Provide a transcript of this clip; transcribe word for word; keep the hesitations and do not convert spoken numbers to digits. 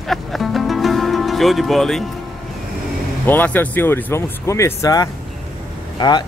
Show de bola, hein? Vamos lá, senhoras e senhores, vamos começar a